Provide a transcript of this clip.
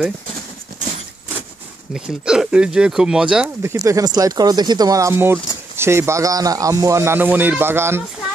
নিখিল যে খুব মজা। দেখি তো এখানে স্লাইড করো, দেখি তোমার আম্মুর সেই বাগান, আম্মু আর নানুমণির বাগান।